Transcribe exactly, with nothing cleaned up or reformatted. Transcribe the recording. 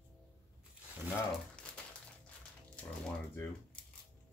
So now, what I want to do.